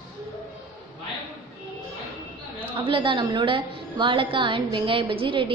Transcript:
அவ்வளோதான், நம்மளோட வாழைக்காய் அண்ட் வெங்காய பஜ்ஜி ரெடி.